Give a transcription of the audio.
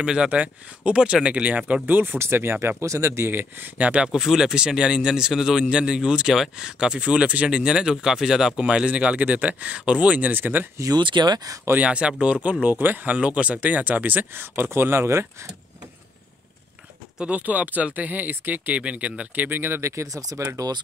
मिल जाता है। ऊपर चढ़ने के लिए आपका डुअल फुटस्टेप यहाँ पे आपको इसके अंदर दिए गए। यहाँ पे आपको फ्यूल एफिशिएंट यानी इंजन, इसके अंदर जो इंजन यूज़ किया हुआ है काफ़ी fuel efficient engine है, जो कि काफ़ी ज़्यादा आपको माइलेज निकाल के देता है, और वो इंजन इसके अंदर यूज़ किया हुआ है। और यहाँ से आप डोर को लॉक वे अनलॉक कर सकते हैं यहाँ चाबी से, और खोलना वगैरह। तो दोस्तों अब चलते हैं इसके केबिन के अंदर। केबिन के अंदर देखिए तो सबसे पहले डोर्स।